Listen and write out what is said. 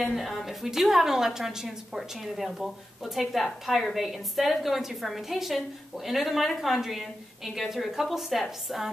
And if we do have an electron transport chain available, we'll take that pyruvate, instead of going through fermentation, we'll enter the mitochondrion and go through a couple steps.